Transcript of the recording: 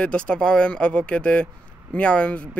Dostawałem albo kiedy miałem.